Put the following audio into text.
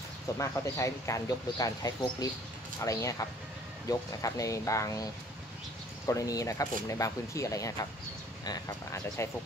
ส่วนมากเขาจะใช้การยกโดยการใช้โฟล์คลิฟต์อะไรเงี้ยครับ ยกนะครับในบาง กรณีนะครับผมในบางพื้นที่อะไรเงี้ยครับ ครับอาจจะใช้โฟ